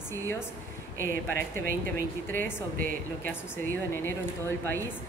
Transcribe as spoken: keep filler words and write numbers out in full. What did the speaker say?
Homicidios eh, para este veinte veintitrés sobre lo que ha sucedido en enero en todo el país.